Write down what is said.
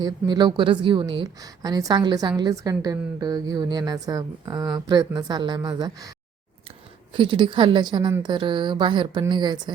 मी लवकरच घेऊन येईल आणि चांगले चांगलेच कंटेंट घेऊन येण्याचा प्रयत्न चालला आहे माझा. खिचडी खाल्ल्याच्या नंतर बाहेर पण निघायचं.